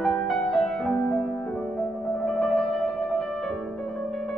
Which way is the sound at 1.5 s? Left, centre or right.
Centre.